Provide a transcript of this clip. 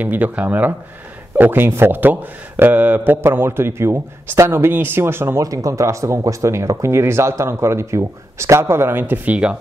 In videocamera o che in foto, poppano molto di più, stanno benissimo e sono molto in contrasto con questo nero, quindi risaltano ancora di più. Scarpa veramente figa.